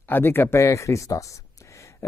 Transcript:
Adică pe Hristos.